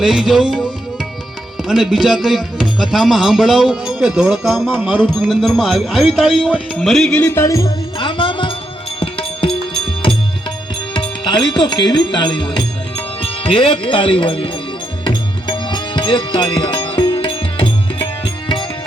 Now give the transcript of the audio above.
લઈ જવું અને બીજા કઈ કથામાં સાંભળાવું કે ધોળકામાં મારુતિ નંદનમાં આવી તાળી હોય, મરી ગયેલી તાળી હોય? આમ આમ આમ તાળી તો કેવી તાળી હોય સાહેબ? એક તાળી હોય, એક તાળી આમ.